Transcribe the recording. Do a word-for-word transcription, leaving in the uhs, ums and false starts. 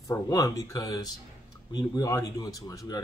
For one, because we, we're already doing too much. We already